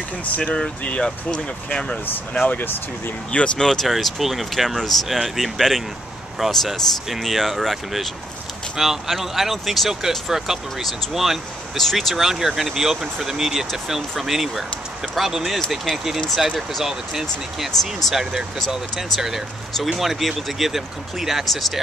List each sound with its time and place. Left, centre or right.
0.8 s speech: left
2.5 s speech: left
3.3 s speech: centre
3.6 s speech: centre